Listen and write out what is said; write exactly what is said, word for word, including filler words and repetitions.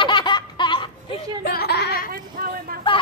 He should never do that paper towel in my face.